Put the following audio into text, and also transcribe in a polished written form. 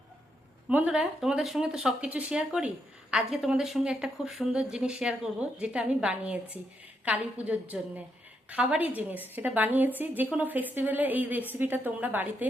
বন্ধুরা, তোমাদের সঙ্গে তো সব কিছু শেয়ার করি, আজকে তোমাদের সঙ্গে একটা খুব সুন্দর জিনিস শেয়ার করব, যেটা আমি বানিয়েছি কালী পুজোর জন্যে। খাবারই জিনিস, সেটা বানিয়েছি। যে কোনো ফেস্টিভ্যালে এই রেসিপিটা তোমরা বাড়িতে।